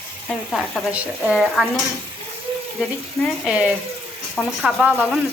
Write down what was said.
Evet arkadaşlar, annem dedik mi onu kaba alalım.